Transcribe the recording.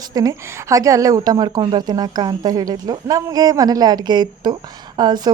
ಹಾಗೆ ಅಲ್ಲೇ ಊಟ ಮಾಡ್ಕೊಂಡು ಬರ್ತೀನಿ ಅಕ್ಕ ಅಂತ ಹೇಳಿದ್ಲು. ನಮಗೆ ಮನೇಲೆ ಅಡುಗೆ ಇತ್ತು. ಸೊ.